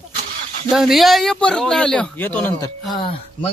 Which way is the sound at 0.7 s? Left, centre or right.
Centre.